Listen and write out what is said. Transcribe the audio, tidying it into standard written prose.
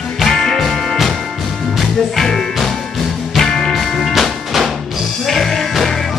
You see.